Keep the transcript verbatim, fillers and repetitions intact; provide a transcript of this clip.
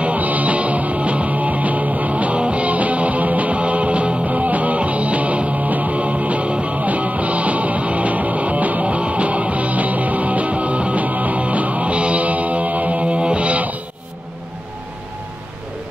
(no speech)